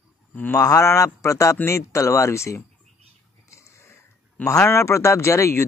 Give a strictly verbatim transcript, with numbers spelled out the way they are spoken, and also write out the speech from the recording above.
મહારાણા પ્રતાપની તલવાર વિશે. મહારાણા પ્રતાપ જ્યારે યુદ્ધ